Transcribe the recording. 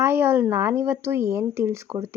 Hi all, ನಾನಿವತ್ತು ಏನು ತಿಳಿಸ್ಕೊಡ್ತೀನಿ.